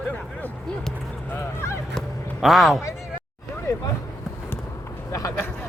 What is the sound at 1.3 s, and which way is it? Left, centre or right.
Speech, left.